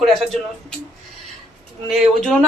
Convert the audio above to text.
করে আসার জন্য, মানে ওই জন্য না।